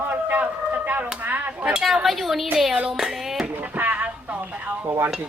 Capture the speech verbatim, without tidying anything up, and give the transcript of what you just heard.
เจ้าเจ้าลงมา พระเจ้าก็อยู่นี่เดียวลงมาเลย จะพาเอาต่อไปเอา เมื่อวานกิน